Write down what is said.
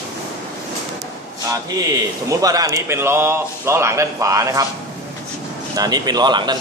ที่สมมุติว่าด้านนี้เป็นล้อหลังด้านขวานะครับ ด้านนี้เป็นล้อหลังด้าน